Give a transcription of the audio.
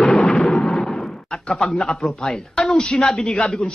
At kapag naka-profile, anong sinabi ni Gabi?